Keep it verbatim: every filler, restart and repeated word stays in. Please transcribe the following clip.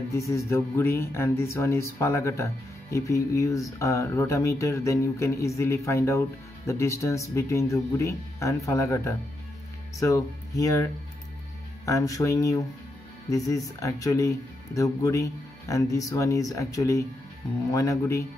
This is Dhupguri and this one is Falakata. If you use a rotameter, then you can easily find out the distance between Dhupguri and Falakata. So here I am showing you, this is actually Dhupguri and this one is actually Mainaguri.